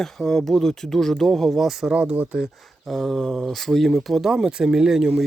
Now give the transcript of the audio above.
Будуть дуже довго вас радувати своїми плодами. Це Міленіум.